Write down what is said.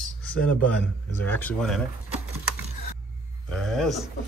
Cinnabon. Is there actually one in it? There is.